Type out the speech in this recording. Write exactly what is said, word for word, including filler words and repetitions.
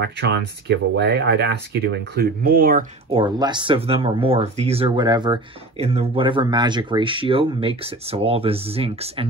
Electrons to give away. I'd ask you to include more or less of them, or more of these or whatever, in the whatever magic ratio makes it so all the zincs end